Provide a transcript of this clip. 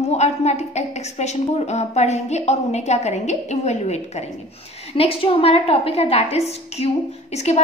वो arithmetic expression को पढ़ेंगे और उन्हें क्या करेंगे, इवेल्युएट करेंगे। नेक्स्ट जो हमारा टॉपिक है that is Q. इसके बाद।